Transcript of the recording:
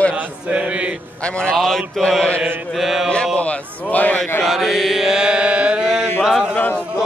Sebi, Ajmo neko. Ali to je deo Jebo vas. Moje karijere.